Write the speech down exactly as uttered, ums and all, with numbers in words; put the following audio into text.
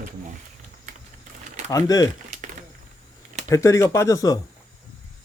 안 돼. 배터리가 빠졌어.